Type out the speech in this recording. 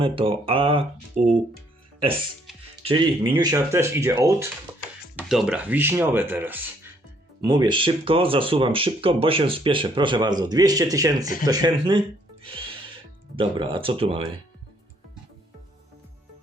To A, U, S. Czyli Miniusia też idzie out. Dobra, wiśniowe teraz. Mówię szybko, zasuwam szybko, bo się spieszę. Proszę bardzo, 200 tysięcy. Ktoś chętny? Dobra, a co tu mamy?